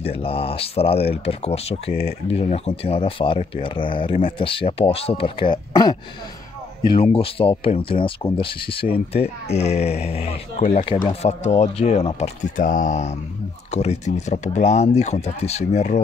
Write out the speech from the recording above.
Della strada e del percorso che bisogna continuare a fare per rimettersi a posto, perché il lungo stop, è inutile nascondersi, si sente, e quella che abbiamo fatto oggi è una partita con ritmi troppo blandi, con tantissimi errori.